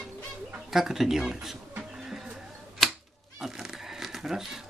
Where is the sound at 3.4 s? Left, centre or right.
Centre.